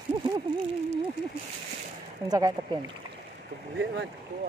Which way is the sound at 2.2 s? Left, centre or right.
Centre.